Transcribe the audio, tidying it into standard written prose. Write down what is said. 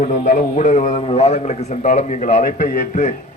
கொண்டு வந்தாலும் ஊடக விவாதங்களுக்கு சென்றாலும் எங்கள் அழைப்பை ஏற்று.